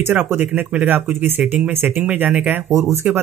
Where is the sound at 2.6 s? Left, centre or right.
Right.